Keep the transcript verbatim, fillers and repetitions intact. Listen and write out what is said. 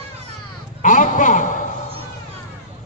Empat.